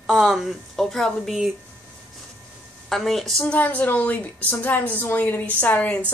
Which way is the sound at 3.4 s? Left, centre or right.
Left.